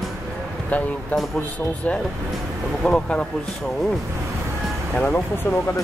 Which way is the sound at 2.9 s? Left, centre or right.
Left.